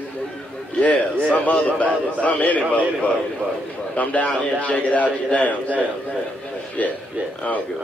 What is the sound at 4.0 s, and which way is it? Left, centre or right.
A man's voice, left.